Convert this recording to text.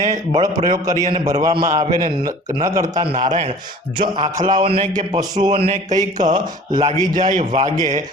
બળ પ્રયોગ કરી અને ભરવામાં આવે ને ન કરતા નારાયણ, જો આખલાઓને કે પશુઓને કંઈક લાગી જાય, વાગે.